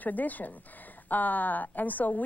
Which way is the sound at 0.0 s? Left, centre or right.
Left.